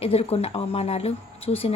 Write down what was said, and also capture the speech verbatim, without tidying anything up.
ఎదుర్కొన్న అవమానాలు, చూసిన.